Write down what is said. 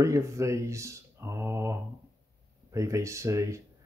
Three of these are PVC.